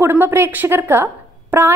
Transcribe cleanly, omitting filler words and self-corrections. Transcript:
കുടുംബ പ്രേക്ഷകർക്ക്.